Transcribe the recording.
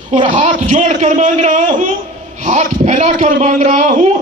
और हाथ जोड़कर मांग रहा हूं, हाथ फैलाकर मांग रहा हूं।